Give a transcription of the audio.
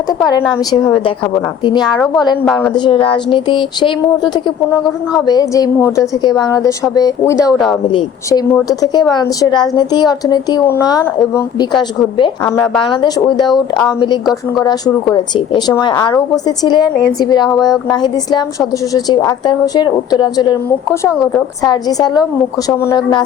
পারেন, আমি সেভাবে দেখাবো না। তিনি আরো বলেন, বাংলাদেশের রাজনীতি সেই মুহূর্ত থেকে পুনর্গঠন হবে যেই মুহূর্ত থেকে বাংলাদেশ হবে উইদাউট আওয়ামী লীগ। সেই মুহূর্ত থেকে বাংলাদেশের রাজনীতি, অর্থনীতি, উন্নয়ন এবং বিকাশ ঘটবে। আমরা বাংলাদেশ উইদাউট আওয়ামী লীগ গঠন করা শুরু করেছি। এ সময় আরও উপস্থিত ছিলেন এনসিপির আহ্বায়ক নাহিদ ইসলাম, সদস্য সচিব আক্তার হোসেন, উত্তরাঞ্চলের মুখ্য সংগঠক সার্জিস আলম, মুখ্য সমন্বয়ক।